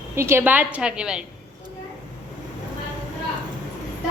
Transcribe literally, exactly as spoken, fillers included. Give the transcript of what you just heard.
ઈ કે બાદશાહ કહેવાય.